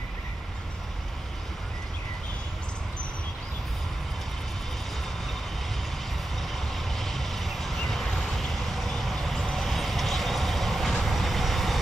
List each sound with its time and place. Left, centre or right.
6.5 s vehicle: centre